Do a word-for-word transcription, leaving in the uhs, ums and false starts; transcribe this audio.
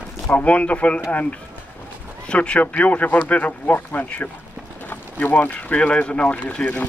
A wonderful and such a beautiful bit of workmanship. You won't realise it now till you see it in.